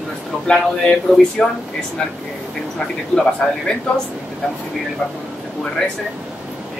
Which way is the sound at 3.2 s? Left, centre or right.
Centre.